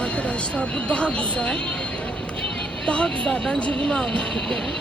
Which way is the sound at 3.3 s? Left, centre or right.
Left.